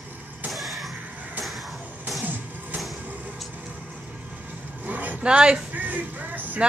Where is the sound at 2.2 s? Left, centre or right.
Right.